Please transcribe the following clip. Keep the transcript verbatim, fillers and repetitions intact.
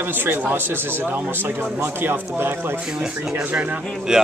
Seven straight losses, is it almost like a monkey off the back like feeling for you guys right now? Yeah.